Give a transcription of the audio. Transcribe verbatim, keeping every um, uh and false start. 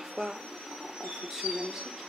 Parfois en fonction de la musique.